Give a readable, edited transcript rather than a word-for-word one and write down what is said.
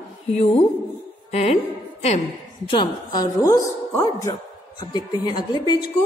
U and M, drum, a rose और drum. अब देखते हैं अगले पेज को।